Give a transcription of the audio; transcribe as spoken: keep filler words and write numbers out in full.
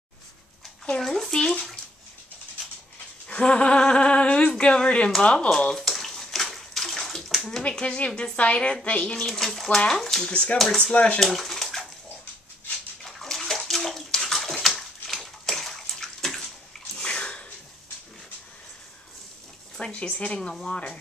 Hey, Lucy. Who's covered in bubbles? Is it because you've decided that you need to splash? We discovered splashing. It's like she's hitting the water.